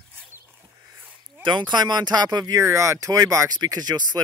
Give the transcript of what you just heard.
Don't climb on top of your toy box because you'll slip.